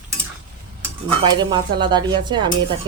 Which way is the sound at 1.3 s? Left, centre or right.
Centre.